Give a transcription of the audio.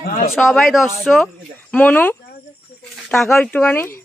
সবাই দর্শক। মনু তাকাও একটুখানি।